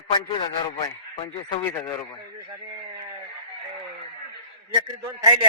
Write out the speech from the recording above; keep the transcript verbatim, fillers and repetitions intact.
पंचवीस हजार रुपये, पंचवीस सव्वीस हजार रुपये. सव्वीस आणि अं, एकरी दोन थैल्या.